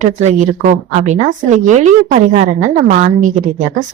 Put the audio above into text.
இருக்கோம் அப்படின்னா சில எளிய பரிகாரங்கள் நம்ம ஆன்மீக ரீதியாக.